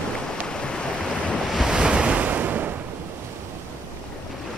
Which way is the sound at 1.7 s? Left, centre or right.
Centre.